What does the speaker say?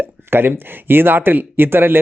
കാര്യം ഈ നാട്ടിൽ ഇത്തരം